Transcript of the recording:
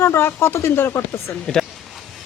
কতদিন ধরে করতেছেন? এটা।